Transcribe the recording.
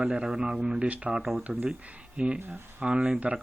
2024 నుండి స్టార్ట్ అవుతుంది. ఈ ఆన్లైన్.